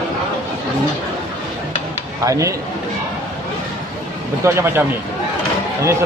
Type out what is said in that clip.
Ini bentuknya macam ni. Ini.